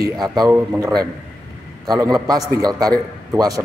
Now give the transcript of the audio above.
atau mengerem. Kalau ngelepas tinggal tarik tuas.